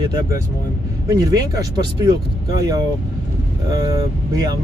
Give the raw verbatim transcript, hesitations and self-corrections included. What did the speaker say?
Apgaismojumi. Viņi ir vienkārši par spilgtu, kā jau uh, bijām.